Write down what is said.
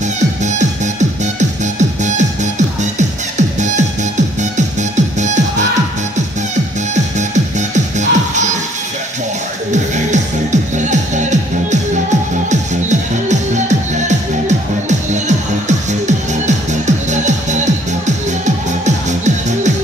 (no speech)